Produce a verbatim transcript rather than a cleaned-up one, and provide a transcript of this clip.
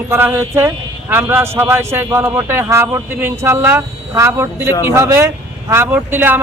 করা হয়েছে। আমরা সবাই সেই গণভোটে হ্যাঁ ভোট দিব ইনশাল্লাহ। হ্যাঁ ভোট দিলে কি হবে? হ্যাঁ ভোট দিলে।